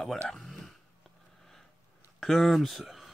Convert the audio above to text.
Voilà. Comme ça.